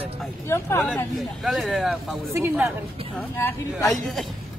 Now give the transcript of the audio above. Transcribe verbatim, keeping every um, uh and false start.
Yo pa na bina. Kale ya fa wule. Sigin na. Ayi.